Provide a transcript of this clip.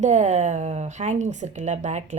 இந்த ஹேங்கிங்ஸ் இருக்குல்ல பேக்கில்.